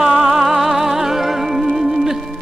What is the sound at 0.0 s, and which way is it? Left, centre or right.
Music, centre.